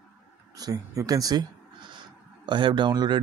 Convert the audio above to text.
See, you can see I have downloaded.